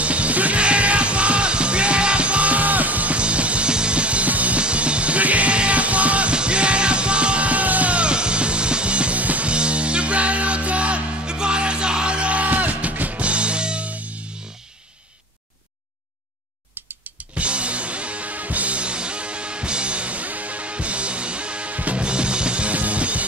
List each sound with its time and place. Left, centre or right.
0.0 s music: right
9.5 s music: right
13.2 s music: right
17.4 s music: right
22.0 s music: right